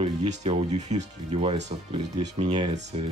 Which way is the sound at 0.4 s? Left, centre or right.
Right.